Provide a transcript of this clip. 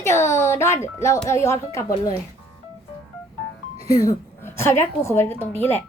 เจอดอนเราย้อนเขากลับหมดเลย ความน่ากลัวของมันคือตรงนี้แหละ